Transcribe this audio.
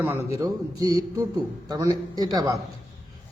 মান 0, জি 2 2, তার মানে এটা বাদ।